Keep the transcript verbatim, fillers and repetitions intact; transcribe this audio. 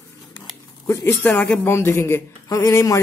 कुछ इस तरह के बॉम्ब दिखेंगे। हम इन्हें।